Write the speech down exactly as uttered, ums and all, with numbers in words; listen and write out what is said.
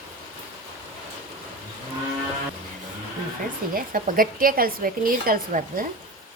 Friends, ಹೀಗೆ ಸ್ವಲ್ಪ ಗಟ್ಟಿಯಾಗಿ ಕಲಿಸ್ಬೇಕು, ನೀರು ಕಲಿಸ್ಬಾರ್ದು.